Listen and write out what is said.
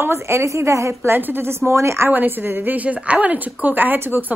Almost anything that I had planned to do this morning. I wanted to do the dishes. I wanted to cook. I had to cook some